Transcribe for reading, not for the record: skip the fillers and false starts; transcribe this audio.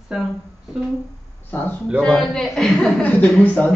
Sansu. Sansu. Luego, Yo tengo un Sansu.